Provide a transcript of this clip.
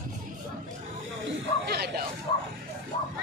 Naa daw.